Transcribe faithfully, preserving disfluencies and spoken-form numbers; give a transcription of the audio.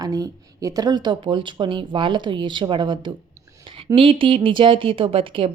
అని ఇతరులతో పోల్చుకొని వాళ్ళతో ఈర్ష్యపడవద్దు. నీతి నిజాయితీతో బతికే.